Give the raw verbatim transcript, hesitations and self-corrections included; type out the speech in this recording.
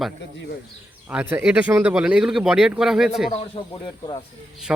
জি ভাই। আচ্ছা, এটা সম্বন্ধে বলেন, এগুলো কি বডি ওয়েট করা হয়েছে? মোটামুটি সব বডি ওয়েট করা আছে। সব।